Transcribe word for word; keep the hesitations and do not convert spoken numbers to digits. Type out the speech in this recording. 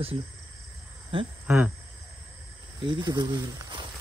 ছিল। হ্যাঁ হ্যাঁ, এইদিকে দৌড়ে গেল।